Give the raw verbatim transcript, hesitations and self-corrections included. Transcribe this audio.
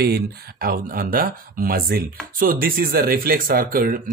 Pain on, on the muscle. So this is the reflex arc.